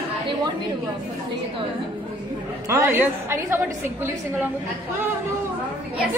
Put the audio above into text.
They want me to play the. Ah, yes. I need someone to sing. Will you sing along with me? No. Yes.